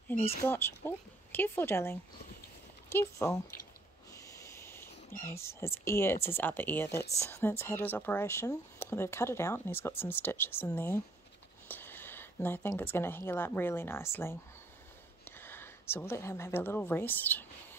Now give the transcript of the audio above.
And he's got, oh, careful, darling, careful. His ear, it's his other ear that's had his operation. They've cut it out and he's got some stitches in there. And I think it's going to heal up really nicely. So we'll let him have a little rest.